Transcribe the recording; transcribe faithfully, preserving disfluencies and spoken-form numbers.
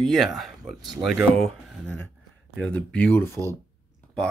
Yeah, but it's Lego, and then you have the beautiful box.